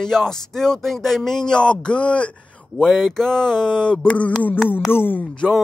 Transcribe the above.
And y'all still think they mean y'all good? Wake up. John.